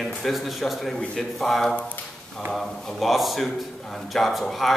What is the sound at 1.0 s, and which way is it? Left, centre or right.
A man's voice, centre.